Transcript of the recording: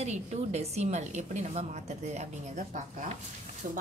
To decimal எப்படி நம்ம மாற்றுறது அப்படிங்கிறத பார்க்கலாம். ஸோ.